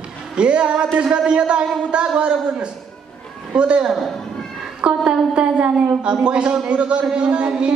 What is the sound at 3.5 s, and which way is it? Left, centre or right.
A woman's voice, right.